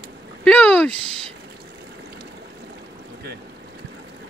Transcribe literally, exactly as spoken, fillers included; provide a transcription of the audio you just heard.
Plush. Okay.